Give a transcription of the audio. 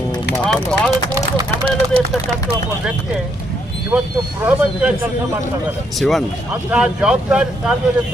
ಆ ಪಾದ ತುಳಿದು ಸಮಯ ಇಲ್ಲದೆ ಇರ್ತಕ್ಕಂಥ ಒಬ್ಬ ವ್ಯಕ್ತಿ ಇವತ್ತು ಗೃಹ ಮಂತ್ರಿ ಕೆಲಸ ಮಾಡ್ತಾ ಇದ್ದಾರೆ. ಶಿವಣ್ಣ. ಅಂತಹ ಜವಾಬ್ದಾರಿ ಸ್ಥಾನದಲ್ಲಿ.